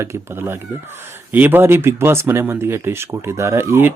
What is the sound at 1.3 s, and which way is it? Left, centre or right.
Speech, right.